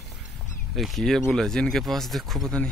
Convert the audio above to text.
एक ये बुल है जिनके पास, देखो पता नहीं।